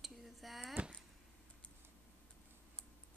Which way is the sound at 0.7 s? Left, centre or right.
Right.